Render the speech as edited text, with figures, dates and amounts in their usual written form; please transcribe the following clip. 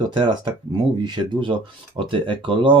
To teraz tak mówi się dużo o tej ekologii.